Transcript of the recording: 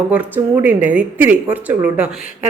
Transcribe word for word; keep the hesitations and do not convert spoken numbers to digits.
കുറച്ചും കൂടി ഉണ്ടായിരുന്നു, ഇത്തിരി കുറച്ചുള്ളൂ കേട്ടോ.